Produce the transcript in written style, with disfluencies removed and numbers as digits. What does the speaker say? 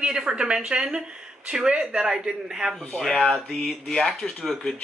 A different dimension to it that I didn't have before. Yeah, the actors do a good